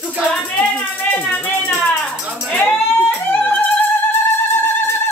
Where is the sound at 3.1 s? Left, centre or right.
Left.